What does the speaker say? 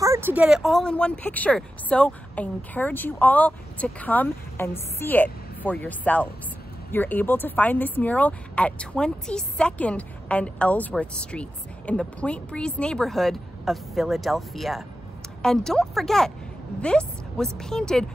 Hard to get it all in one picture, so I encourage you all to come and see it for yourselves. You're able to find this mural at 22nd and Ellsworth Streets in the Point Breeze neighborhood of Philadelphia. And don't forget, this was painted